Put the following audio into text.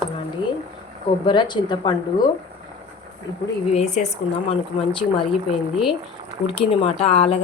అండి కొబ్బరి, చింతపండు ఇప్పుడు ఇవి వేసేసుకుందాం. మనకు మంచిగా మరిగిపోయింది, ఉడికింది మాట.